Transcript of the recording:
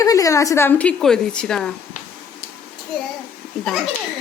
ফেলে কেন? আচ্ছা, আমি ঠিক করে দিচ্ছি, দাঁড়া দাঁড়া।